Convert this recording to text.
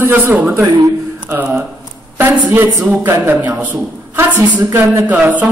这就是我们对于单子叶植物根的描述。它其实跟那个双。